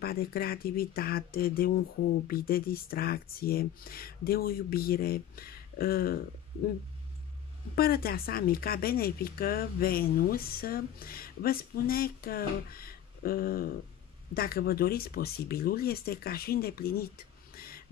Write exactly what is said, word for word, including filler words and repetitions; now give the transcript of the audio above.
De creativitate, de un hobby, de distracție, de o iubire. Împărăteasa mică, benefică, Venus, vă spune că dacă vă doriți posibilul, este ca și îndeplinit.